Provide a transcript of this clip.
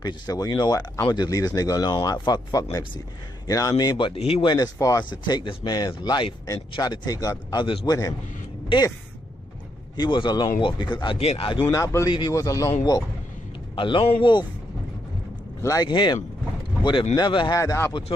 Picture said, well, you know what? I'm gonna just leave this nigga alone. Fuck Nipsey. You know what I mean? But he went as far as to take this man's life and try to take others with him. If he was a lone wolf. Because again, I do not believe he was a lone wolf. A lone wolf like him would have never had the opportunity.